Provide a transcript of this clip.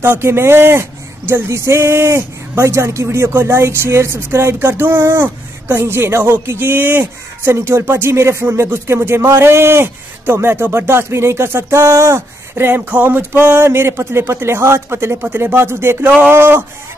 ताकि मैं जल्दी से भाईजान की वीडियो को like share subscribe कर दूं। कहीं ये ना हो कि ये सनी देओल पाजी मेरे फोन में घुस के मुझे मारे, तो मैं तो बर्दाश्त भी नहीं कर सकता। रहम खाओ मुझ पर, मेरे पतले पतले हाथ, पतले पतले बाजू देख लो।